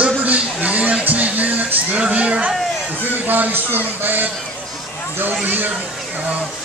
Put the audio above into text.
Liberty, the EMT units, they're here. If anybody's feeling bad, go over here.